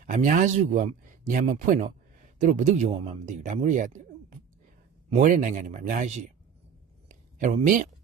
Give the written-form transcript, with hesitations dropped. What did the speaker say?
အများစုကဉာဏ်မဖွင့်တော့သူတို့ဘယ်သူယုံအောင်မှမသိဘူး။ဒါမျိုးတွေကမွဲတဲ့နိုင်ငံတွေမှာအများကြီးရှိတယ်။အဲ့တော့မင်း။